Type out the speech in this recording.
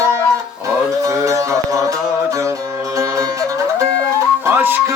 Artık kapatacağım. Aşkı.